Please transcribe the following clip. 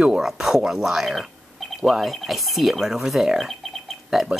You're a poor liar. Why, I see it right over there. That must